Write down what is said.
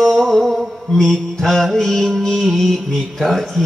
みたいにみたい。